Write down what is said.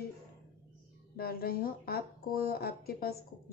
डाल रही हूँ। आपको आपके पास।